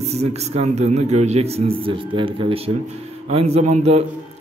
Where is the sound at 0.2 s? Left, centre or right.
Right.